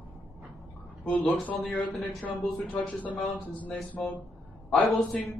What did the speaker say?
Who looks on the earth and it trembles, who touches the mountains and they smoke. I will sing.